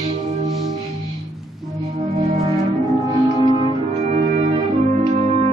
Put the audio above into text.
(no speech)